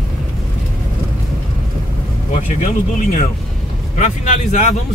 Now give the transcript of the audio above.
Ó, chegamos do Linhão. Pra finalizar, vamos